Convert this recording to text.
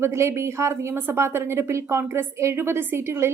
2020-ലെ ബീഹാർ നിയമസഭാ തെരഞ്ഞെടുപ്പിൽ കോൺഗ്രസ് 70 സീറ്റുകളിൽ.